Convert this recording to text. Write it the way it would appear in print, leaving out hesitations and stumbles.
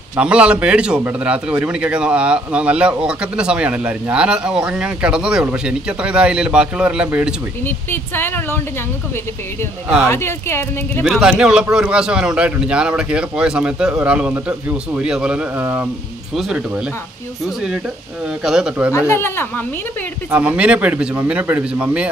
നമ്മളാളും പേടിച്ചു പോകും പെട്ടെന്ന്. രാത്രി 1 മണിക്കൊക്കെ നല്ല ഉറക്കത്തിന്റെ സമയമാണ് എല്ലാവരും. ഞാൻ ഉറങ്ങാൻ കിടന്നതേ ഉള്ളൂ, പക്ഷെ എനിക്കത്ര ഇതായില്ലേ, ബാക്കിയുള്ളവരെല്ലാം പേടിച്ചു പോയി. പിന്നെ ഇപ്പൊ ഇച്ചായനുള്ളതുകൊണ്ട് ഞങ്ങൾക്ക് വലിയ പേടിയൊന്നുമില്ല. ആദ്യമൊക്കെ ആയിരുന്നെങ്കിൽ ഇവർ തന്നെ ഉള്ളപ്പോഴും ഒരു പ്രാവശ്യം അങ്ങനെ ഉണ്ടായിട്ടുണ്ട്. ഞാൻ അവിടെ കയറി പോയ സമയത്ത് ഒരാൾ വന്നിട്ട് ഫ്യൂസ് ഊരി, അതുപോലെ തന്നെ ഫ്യൂസ് ഊരിട്ട് പോയല്ലേ, ഫ്യൂസ് ഊരിയിട്ട് കഥയെ തട്ടുപോയി. അല്ലല്ല, മമ്മീനെ പേടിപ്പിച്ചു. മമ്മീനെ പേടിപ്പിച്ചു. മമ്മി.